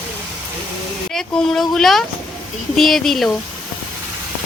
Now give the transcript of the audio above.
কুমড়োগুলো দিয়ে দিল।